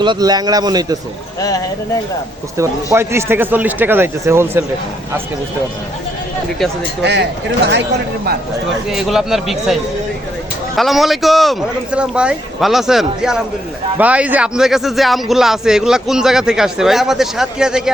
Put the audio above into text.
এগুলো ল্যাংড়া মনে হইতেছে। হ্যাঁ, এটা ল্যাংড়া। বুঝতে পারছি। 35 থেকে 40 টাকা যাইতেছে হোলসেল রেট আজকে, বুঝতে পারছেন। কোয়ালিটি আছে দেখতে পাচ্ছি। হ্যাঁ, এটা হলো হাই কোয়ালিটির মাল। বুঝতে পারছি, এগুলো আপনার বিগ সাইজ। সালাম আলাইকুম। ওয়ালাইকুম সালাম ভাই। ভালো আছেন? জি আলহামদুলিল্লাহ। ভাই, যে আপনাদের কাছে যে আমগুলো আছে এগুলা কোন জায়গা থেকে আসছে ভাই? আমাদের সাতক্ষীরা থেকে।